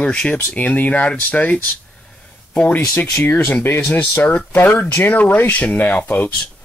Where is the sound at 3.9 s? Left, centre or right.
Left.